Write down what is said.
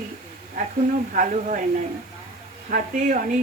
এখনো ভালো হয় নাই। হাতে অনেক।